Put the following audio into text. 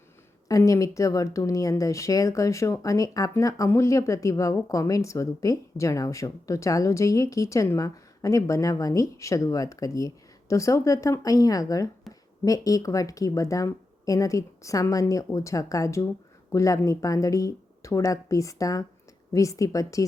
અન્ય મિત્ર વર્તુળની અંદર શેર કરશો અને આપના અમૂલ્ય પ્રતિભાવો કોમેન્ટ સ્વરૂપે જણાવશો. તો ચાલો જઈએ કિચનમાં અને બનાવવાની શરૂઆત કરીએ. તો સૌપ્રથમ અહીંયા આગળ મેં એક વાટકી બદામ, એનાથી સામાન્ય ઓછા કાજુ, ગુલાબની પાંદડી, થોડાક પિસ્તા, 20થી 25.